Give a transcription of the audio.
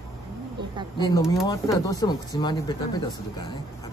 で、飲み終わったらどうしても口周りベタベタするからね。